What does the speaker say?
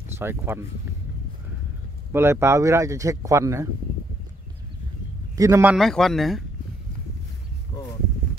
ใส่ควัน เมื่อไรป๋าวิระจะเช็คควันนะ กินน้ำมันไหมควันเนี่ย ก็